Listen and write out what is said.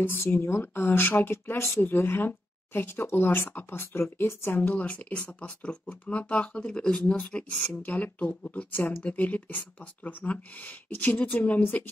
Union. Şagirdlər sözü həm təkdə olarsa apostrof S, cəmdə olarsa S apostrof qrupuna daxildir və özündən sonra isim gəlib, doğrudur, cəmdə verilib S apostrofla. İkinci cümləmizdə.